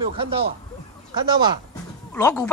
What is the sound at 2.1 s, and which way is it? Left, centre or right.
Speech, centre.